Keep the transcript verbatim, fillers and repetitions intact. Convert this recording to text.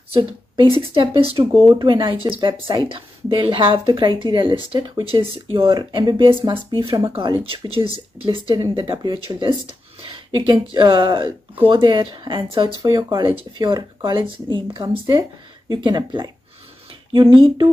So the basic step is to go to N I H's website. They'll have the criteria listed, which is your M B B S must be from a college which is listed in the W H O list. You can uh, go there and search for your college. If your college name comes there, you can apply. You need to